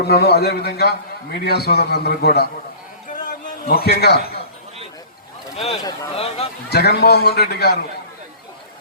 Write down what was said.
అదేవిధంగా మీడియా సోదరులందరికీ కూడా, ముఖ్యంగా జగన్మోహన్ రెడ్డి గారు.